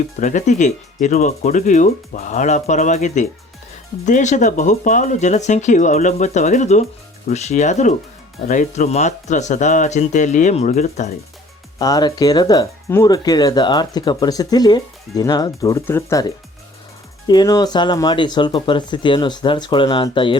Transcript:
ಪ್ರಗತಿಗೆ ಇರುವ ಕೊಡುಗೆಯು ಬಹಳ ಅಪಾರವಾಗಿದೆ. ದೇಶದ ಬಹುಪಾಲು ಜನಸಂಖ್ಯೆಯು ಅವಲಂಬಿತವಾಗಿರುವುದು ಕೃಷಿಯಾದರೂ ರೈತರು ಮಾತ್ರ ಸದಾ ಚಿಂತೆಯಲ್ಲಿಯೇ ಮುಳುಗಿರುತ್ತಾರೆ. ಆರಕ್ಕೇರದ ಮೂರಕ್ಕೇಳದ ಆರ್ಥಿಕ ಪರಿಸ್ಥಿತಿಯಲ್ಲಿ ದಿನ ದುಡಿತಿರುತ್ತಾರೆ. ಏನೋ ಸಾಲ ಮಾಡಿ ಸ್ವಲ್ಪ ಪರಿಸ್ಥಿತಿಯನ್ನು ಸುಧಾರಿಸ್ಕೊಳ್ಳೋಣ ಅಂತ.